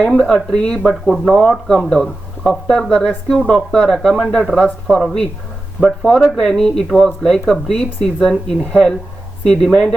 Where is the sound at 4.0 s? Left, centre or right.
Centre.